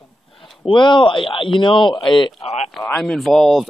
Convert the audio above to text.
Well, I'm involved.